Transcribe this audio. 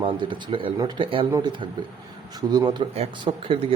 মান যেটা ছিল এল নট, এটা এল নটই থাকবে, শুধুমাত্র এক্স অক্ষের দিকে।